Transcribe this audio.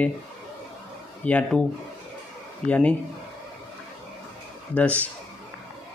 या 2 यानी 10।